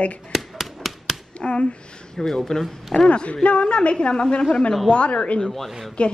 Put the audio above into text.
Can we open them? I don't know. No, I'm not making them. I'm going to put them in water and get